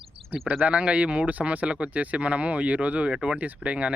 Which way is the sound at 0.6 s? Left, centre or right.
Right.